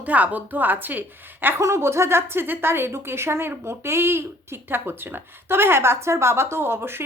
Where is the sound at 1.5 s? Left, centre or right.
Right.